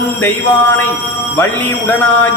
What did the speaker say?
Deivanai Valli உடனாகி.